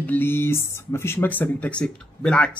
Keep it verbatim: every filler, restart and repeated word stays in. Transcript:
lease، مفيش مكسب انت كسبته، بالعكس.